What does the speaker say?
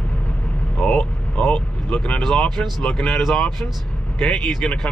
Oh, he's looking at his options, looking at his options. Okay, he's gonna come